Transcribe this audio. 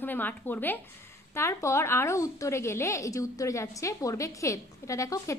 মাঠ পড়বে, তারপর আরও উত্তরে গেলে এই যে উত্তরে যাচ্ছে পড়বে ক্ষেত। এটা দেখো।